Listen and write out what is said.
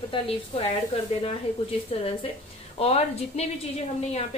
पत्ता लीव्स को ऐड कर देना है कुछ इस तरह से। और जितने भी चीजें हमने यहाँ पे